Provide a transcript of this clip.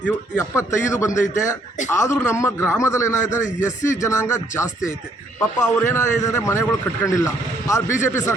ಇವು 75 ಬಂದೈತೆ. ಆದರೂ ನಮ್ಮ ಗ್ರಾಮದಲ್ಲಿ ಏನಾಗಿದೆ ಅಂದರೆ SC ಜನಾಂಗ ಜಾಸ್ತಿ ಐತೆ. ಪಾಪ ಅವ್ರು ಏನಾಗೈತೆ ಅಂದರೆ ಮನೆಗಳು ಕಟ್ಕೊಂಡಿಲ್ಲ. ಆ BJP ಸರ್ಕಾರ.